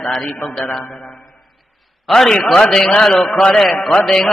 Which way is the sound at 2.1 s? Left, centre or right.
Centre.